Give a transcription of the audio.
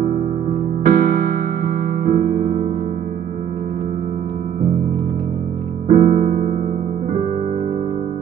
(no speech)